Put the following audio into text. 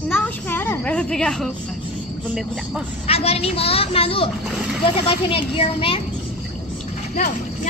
Não, espera. Vai pegar a roupa. Vou mergulhar. Agora, minha irmã, Manu, você pode ser minha girl man? Não.